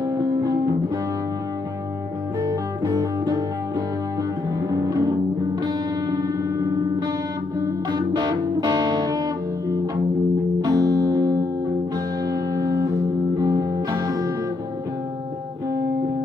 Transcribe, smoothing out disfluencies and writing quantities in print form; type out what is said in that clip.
(no speech)